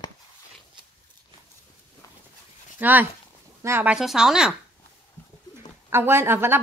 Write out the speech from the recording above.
Rồi, nào bài số 6 nào. À quên, vẫn là.